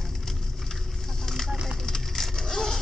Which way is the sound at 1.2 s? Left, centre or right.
Centre.